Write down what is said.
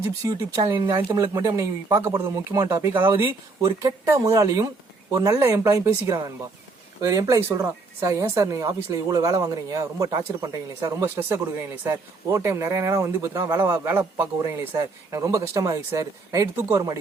Gypsy YouTube channel தமிழுக்கு மட்டும் நீங்கள் பார்க்கப்படுறது முக்கியமான டாபிக். அதாவது ஒரு கெட்ட முதலாளியும் ஒரு நல்ல எம்ப்ளாயும் பேசிக்கிறாங்க நண்பா. ஒரு எம்ப்ளாயி சொல்கிறான், சார் ஏன் சார் நீங்கள் ஆஃபீஸில் இவ்வளோ வேலை வாங்குறீங்க, ரொம்ப டார்ச்சர் பண்ணுறீங்களே சார், ரொம்ப ஸ்ட்ரெஸ்ஸை கொடுக்குறீங்களே sir, over time நிறைய நேரம் வந்து பார்த்தீங்கன்னா வேலை பார்க்க விடுறீங்களே சார், எனக்கு ரொம்ப கஷ்டமாக இருக்குது சார், நைட்டு தூக்கம் வர மாட்டேங்குது.